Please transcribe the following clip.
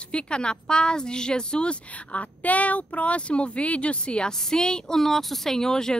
Fica na paz de Jesus. Até o próximo vídeo, se assim o nosso Senhor Jesus.